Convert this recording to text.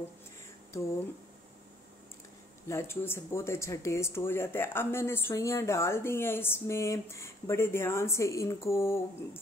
तो लाचियों से बहुत अच्छा टेस्ट हो जाता है। अब मैंने सेवइयाँ डाल दी हैं इसमें, बड़े ध्यान से इनको।